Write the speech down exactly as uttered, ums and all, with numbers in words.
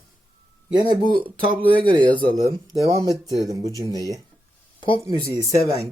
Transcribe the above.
Gene bu tabloya göre yazalım. Devam ettirelim bu cümleyi. Pop müziği seven.